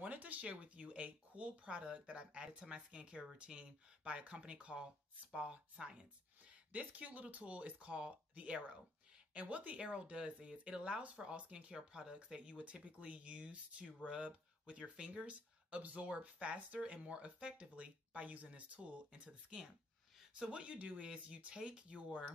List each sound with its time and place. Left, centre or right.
0.0 s speech: right
2.4 s speech: right
6.7 s speech: right